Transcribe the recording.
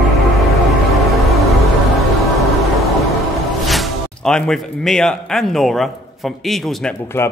I'm with Mia and Nora from Eagles Netball Club.